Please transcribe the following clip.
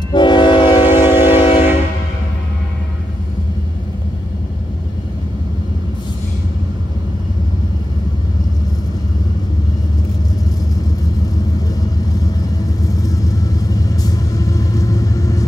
(no speech)